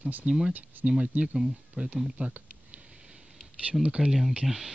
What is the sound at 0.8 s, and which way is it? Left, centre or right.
Speech, right.